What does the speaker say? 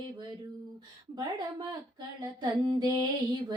ಬಡ ಮಕ್ಕಳ ತಂದೆ ಇವರು.